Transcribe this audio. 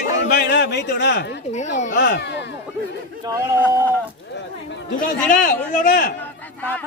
Npaj na, ib tug na. Tus no ntxiv na, ua zoo na.